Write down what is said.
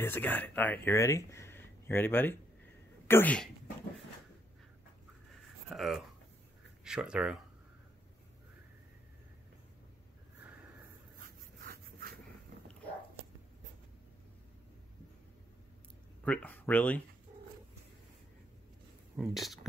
Yes, I got it. All right, you ready? You ready, buddy? Go get it. Uh-oh. Short throw. Really? You just